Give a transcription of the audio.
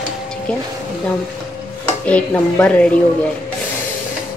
ठीक है, एकदम एक नंबर रेडी हो गया है।